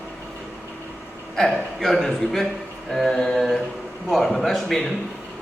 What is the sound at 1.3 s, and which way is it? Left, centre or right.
A man's voice, centre.